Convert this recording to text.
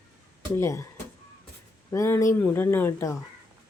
ഇല്ലേ? ഇവനാണ് ഈ മുടണ്ണ കേട്ടോ.